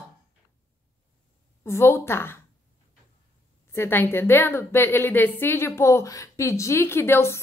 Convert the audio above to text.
voltar. Você tá entendendo? Ele decide por pedir que Deus